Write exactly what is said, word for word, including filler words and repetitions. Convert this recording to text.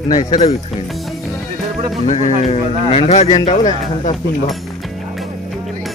ନାଇଁ, ସେଟା ବି ଫିନ୍ ମେଣ୍ଢା ଯେନ୍ଟା ବୋଲେ ହେନ୍ତା ଫିନ୍।